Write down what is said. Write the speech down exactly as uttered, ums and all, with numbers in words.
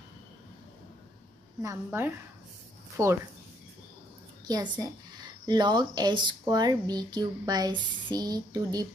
Number four কি আছে? Log a square b cube by c to the.